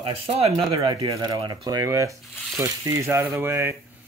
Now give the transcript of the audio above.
I saw another idea that I want to play with. Push these out of the way.